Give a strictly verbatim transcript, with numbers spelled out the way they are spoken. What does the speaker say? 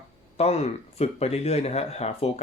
ต้องฝึกไปเรื่อยๆนะฮะหาโฟ